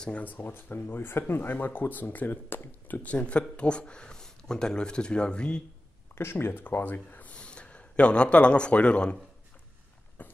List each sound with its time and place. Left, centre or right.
0.0 s speech: left
3.0 s speech: left
6.1 s speech: left; by 9.1 s centre